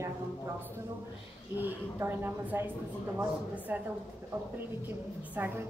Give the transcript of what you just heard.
Javnom prostoru i to je nama zaista zadovoljstvo da sada otprilike sagledamo.